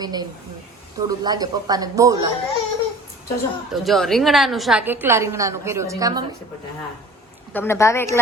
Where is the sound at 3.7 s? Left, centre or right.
Centre.